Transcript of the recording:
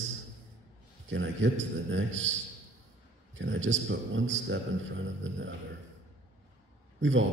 Can I get to the next? Can I just put one step in front of the other? We've all